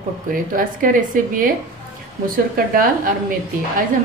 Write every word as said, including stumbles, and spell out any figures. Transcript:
Support करिए। तो आज का रेसिपी है मसूर का दाल और मेथी। आज हम।